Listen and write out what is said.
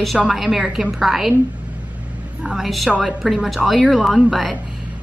Show my American pride. I show it pretty much all year long, but